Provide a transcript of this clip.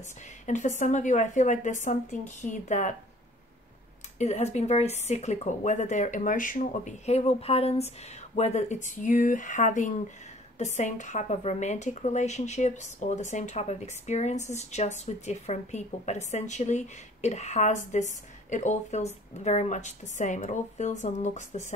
And for some of you, I feel like there's something here that it has been very cyclical, whether they're emotional or behavioral patterns, whether it's you having the same type of romantic relationships or the same type of experiences just with different people. But essentially, it has this, it all feels very much the same. It all feels and looks the same.